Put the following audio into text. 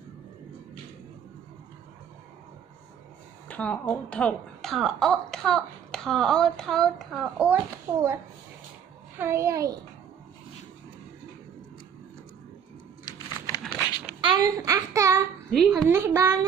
ថអូថោ ថអូថោថអូថោថអូធួហើយ And after នេះបាន។